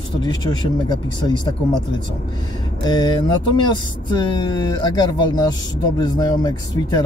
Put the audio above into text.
48 megapikseli z taką matrycą. Natomiast Agarwal, nasz dobry znajomek z Twittera,